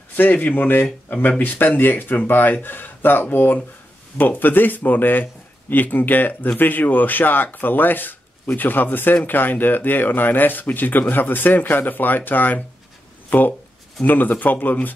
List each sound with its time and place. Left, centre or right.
0.1 s speech: left